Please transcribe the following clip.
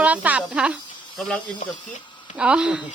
รศัพท์ค่ะ กำลังอินกับคลิป อ๋อ